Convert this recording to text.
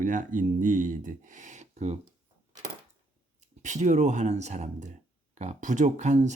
뭐냐? In need. 그 필요로 하는 사람들, 그러니까 부족한.